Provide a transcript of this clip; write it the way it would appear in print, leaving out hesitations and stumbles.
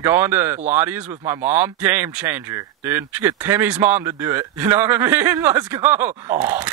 Going to Pilates with my mom, game changer, dude. Should get Timmy's mom to do it. You know what I mean? Let's go. Oh.